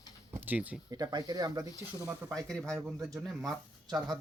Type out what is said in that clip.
জি জি। এটা পাইকারি আমরা দিচ্ছি শুধুমাত্র পাইকারি ভাই বোনদের জন্য, মাত্র 4 হাত।